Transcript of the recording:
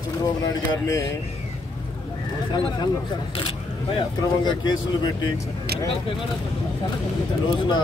చంద్రబాబు నాయుడు గారిని అక్రమంగా కేసులు పెట్టి రోజున.